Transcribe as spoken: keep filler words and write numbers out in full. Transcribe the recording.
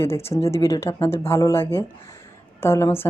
দেখছেন। যদি ভিডিওটা আপনাদের ভালো লাগে তাহলে আমার।